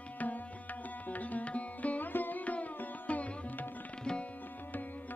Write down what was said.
(no speech)